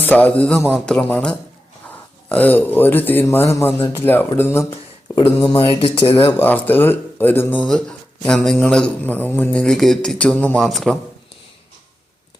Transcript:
സാധ്യത മാത്രമാണ്. അത് ഒരു തീരുമാനം വന്നിട്ടില്ല. അവിടുന്നും ഇവിടുന്നുമായിട്ട് ചില വാർത്തകൾ വരുന്നത് ഞാൻ നിങ്ങളുടെ മുന്നിലേക്ക് എത്തിച്ചു എന്ന് മാത്രം.